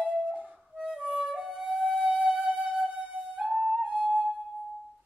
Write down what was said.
(no speech)